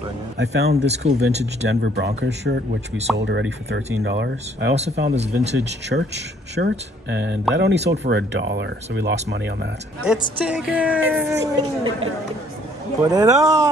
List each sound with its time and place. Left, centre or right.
0.4 s speech: right
0.7 s speech: right
1.4 s speech: right
5.0 s speech: right
5.5 s speech: right
10.4 s a woman's voice: centre
13.1 s a woman's voice: centre